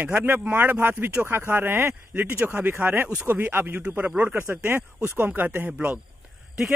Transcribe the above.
घर में आप माड़ भात भी चोखा खा रहे हैं, लिट्टी चोखा भी खा रहे हैं, उसको भी आप यूट्यूब पर अपलोड कर सकते हैं, उसको हम कहते हैं ब्लॉग, ठीक है।